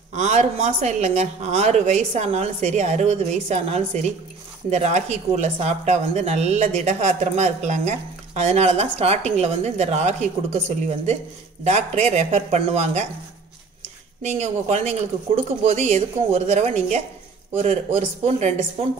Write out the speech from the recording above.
6 மாதம் இல்லைங்க, 6 வயசானாலும் சரி 60 வயசானாலும் சரி இந்த ராகி கூழை சாப்பிட்டா வந்து நல்ல திடகாத்திரமாக இருக்கலாங்க. அதனால தான் ஸ்டார்டிங்கில் வந்து இந்த ராகி கொடுக்க சொல்லி வந்து டாக்டரே ரெஃபர் பண்ணுவாங்க. நீங்கள் உங்கள் குழந்தைங்களுக்கு கொடுக்கும்போது எதுக்கும் ஒரு தடவை நீங்கள் ஒரு ஸ்பூன் 2 ஸ்பூன்.